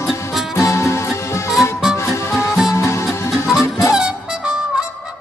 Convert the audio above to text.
(no speech)